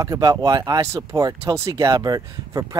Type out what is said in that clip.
About why I support Tulsi Gabbard for